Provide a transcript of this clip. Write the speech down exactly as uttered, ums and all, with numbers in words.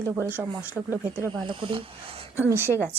ভরে সব মশলাগুলো ভেতরে ভালো করেই মিশে গেছে।